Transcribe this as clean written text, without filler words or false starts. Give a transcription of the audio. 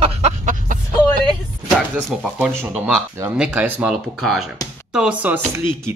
So res. Tak, zdaj smo pa končno doma, da vam nekaj jaz malo pokažem. To so sliki.